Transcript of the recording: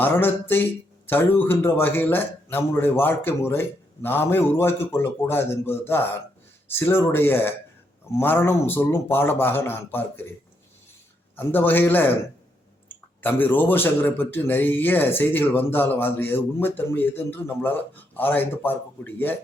மரணத்தை தழுவுகின்ற வகையில் நம்மளுடைய வாழ்க்கை முறை நாமே உருவாக்கி கொள்ளக்கூடாது என்பதுதான் சிலருடைய மரணம் சொல்லும் பாடமாக நான் பார்க்கிறேன். அந்த வகையில் தம்பி ரோபோ சங்கரை பற்றி நிறைய செய்திகள் வந்தாலும் அதில் உண்மைத்தன்மை எது என்று நம்மளால் ஆராய்ந்து பார்க்கக்கூடிய.